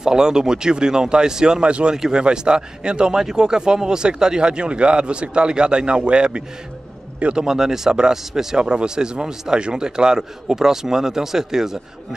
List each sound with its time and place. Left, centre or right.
0.0 s a man's voice: centre
7.3 s a man's voice: centre
8.5 s a man's voice: right